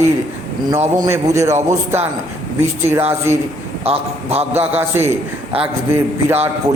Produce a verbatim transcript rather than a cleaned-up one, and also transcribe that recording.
নবমে বুধের অবস্থান বৃশ্চিক রাশির ভাগ্যাকাশে এক বিরাট।